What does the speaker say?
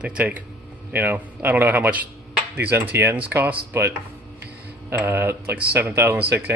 They take, you know, I don't know how much these NTNs cost, but like 7,000